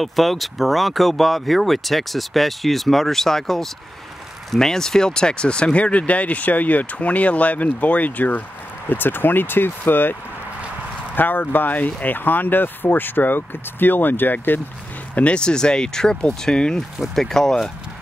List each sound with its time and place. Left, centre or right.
0.0 s speech: centre; by 10.1 s left
11.1 s speech: left
15.1 s speech: left